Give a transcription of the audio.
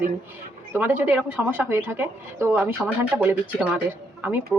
তোমাদের যদি এরকম সমস্যা হয়ে থাকে তো আমি সমাধানটা বলে দিচ্ছি তোমাদের। আমি।